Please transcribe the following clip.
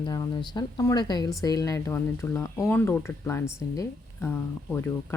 എന്താണെന്ന് വെച്ചാൽ നമ്മുടെ കയ്യിൽ സെയിലിനായിട്ട് വന്നിട്ടുള്ള ഓൺ റൂട്ടഡ് പ്ലാന്റ്സിന്റെ ഒരു